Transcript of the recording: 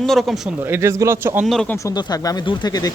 অন্যরকম সুন্দর। এই ড্রেসগুলো হচ্ছে অন্যরকম সুন্দর থাকবে। আমি দূর থেকে।